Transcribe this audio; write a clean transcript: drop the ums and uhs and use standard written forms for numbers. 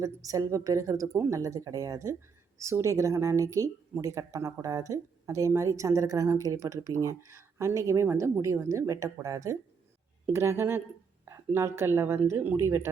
செல்வம் பெருகிறதுக்கும் நல்லது கிடையாது. சூரிய கிரகணம் அன்னைக்கு முடி கட் பண்ணக்கூடாது. அதே மாதிரி சந்திர கிரகணம் கேள்விப்பட்டிருப்பீங்க, அன்றைக்குமே வந்து முடி வந்து வெட்டக்கூடாது. கிரகண நாட்களில் வந்து முடி வெட்டுறது.